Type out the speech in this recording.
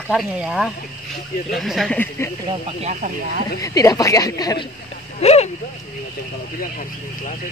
Akarnya ya. Tidak bisa, tidak pakai akar ya. Tidak pakai akar. Macam kalau bilang hari Senin Selasa.